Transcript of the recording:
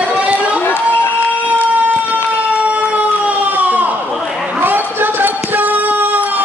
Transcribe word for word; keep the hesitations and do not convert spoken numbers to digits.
チャチャチャ。